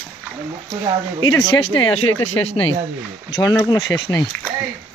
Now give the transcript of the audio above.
এটার শেষ নাই আসলে, এটা শেষ নাই, ঝর্ণার কোনো শেষ নাই।